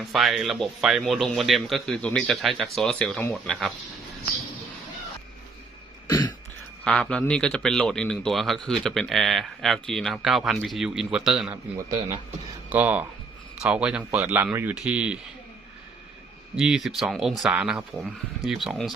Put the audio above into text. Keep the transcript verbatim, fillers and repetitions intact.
ไฟระบบไฟโมดงโมเด็มก็คือตรงนี้จะใช้จากโซลาร์เซลล์ทั้งหมดนะครับ ครับแล้วนี่ก็จะเป็นโหลดอีกหนึ่งตัวครับคือจะเป็น Air LG นะครับ เก้าพัน BTU Inverter นะครับ Inverter นะ ก็เขาก็ยังเปิด run ไว้อยู่ที่ ยี่สิบสอง องศานะครับผม ยี่สิบสอง องศา